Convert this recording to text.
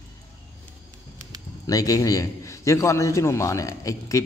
នៃគេគ្នាយើងគាត់នៅជំនួសមកនេះ x គីប។